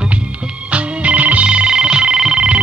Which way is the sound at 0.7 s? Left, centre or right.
Right.